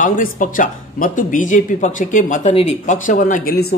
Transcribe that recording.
ಕಾಂಗ್ರೆಸ್ ಪಕ್ಷ ಮತ್ತು ಬಿಜೆಪಿ ಪಕ್ಷಕ್ಕೆ ಮತ ನೀಡಿ ಪಕ್ಷವನ್ನ ಗೆಲ್ಲಿಸುವ.